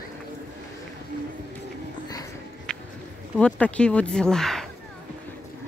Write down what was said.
Вот такие вот дела.